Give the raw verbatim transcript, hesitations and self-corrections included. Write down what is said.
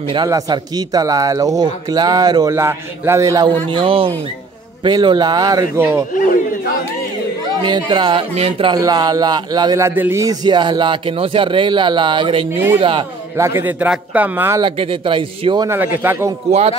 Mira la zarquita, la, los ojos claros, la, la de la unión, pelo largo. Mientras, mientras la, la, la de las delicias, la que no se arregla, la greñuda, la que te trata mal, la que te traiciona, la que está con cuatro.